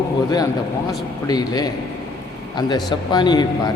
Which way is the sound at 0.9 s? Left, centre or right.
Centre.